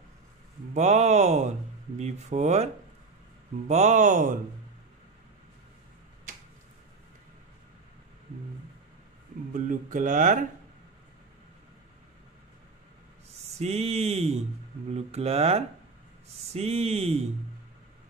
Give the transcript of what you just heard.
Ball. B for ball. Blue color C. Blue color C.